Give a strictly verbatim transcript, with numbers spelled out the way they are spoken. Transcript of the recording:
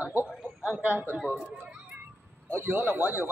Hạnh phúc, an khang thịnh vượng. Ở giữa là quả dừa.